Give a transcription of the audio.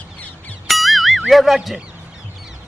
યાદ રાખજે.